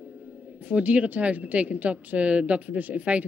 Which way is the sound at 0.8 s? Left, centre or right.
Right.